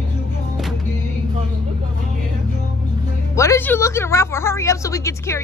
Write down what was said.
What is you looking around for? Hurry up so we get to karaoke.